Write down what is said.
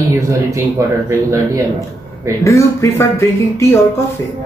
Usually drink water regularly and very. Do you prefer drinking tea or coffee?